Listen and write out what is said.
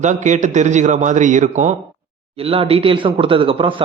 தான் கேட்டு தெரிஞ்சுக்கிற மாதிரி இருக்கும். எல்லா டீட்டெயில்ஸும் கொடுத்ததுக்கப்புறம்.